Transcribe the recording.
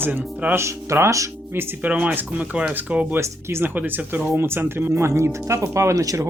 Траш в місті Первомайську, Миколаївська область, який знаходиться в торговому центрі Магніт, та попали на чергову.